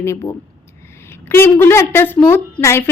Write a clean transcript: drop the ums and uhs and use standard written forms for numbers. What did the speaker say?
নেব। ক্রিমগুলো একটা স্মুথ নাইফের।